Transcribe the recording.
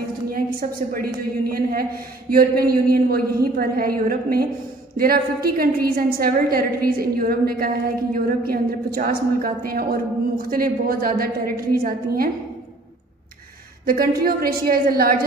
दुनिया की सबसे बड़ी जो यूनियन है, यूरोपियन यूनियन, वो यहीं पर है यूरोप में। There are 50 countries and several territories in Europe ने कहा है कि यूरोप के अंदर 50 मुल्क आते हैं और मुख्तलिफ बहुत ज़्यादा टेरिटरीज आती हैं। The country of Russia is the largest।